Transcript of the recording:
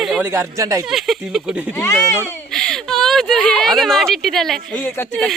ಅವಳಿಗೆ ಅರ್ಜೆಂಟ್ ಆಯ್ತು, ತಿನ್ನು ಕುಡಿ ತಿಂದ ನೋಡು. ಹೌದು, ಹೇಗೆ ಮಾಡಿಟ್ಟಿದ್ದಾಳೆ. ಹೀಗೆ ಕಚ್ಚಿ ಕಚ್ಚಿ.